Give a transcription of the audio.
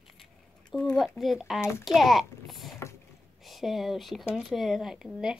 Ooh, what did I get? So she comes with like this.